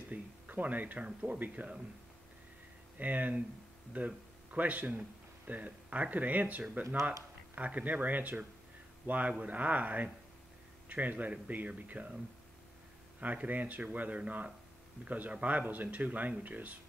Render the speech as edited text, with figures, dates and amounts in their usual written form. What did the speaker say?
The Koine term for become. And the question that I could answer, but not, I could never answer, why would I translate it be or become? I could answer whether or not, because our Bible's in two languages.